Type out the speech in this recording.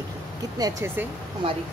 कितने अच्छे से हमारी।